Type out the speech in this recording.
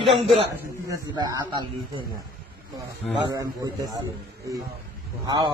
ঠিক আছে ভাই, আতাল দিতে না। আমি কইতেছি।